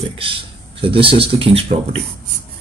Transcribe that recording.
X. So this is the king's property.